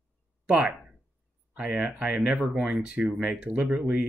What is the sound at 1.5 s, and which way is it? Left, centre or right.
Speech, right.